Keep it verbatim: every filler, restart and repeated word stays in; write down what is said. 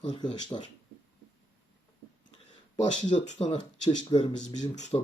Arkadaşlar. Başlıca tutanak çeşitlerimiz bizim.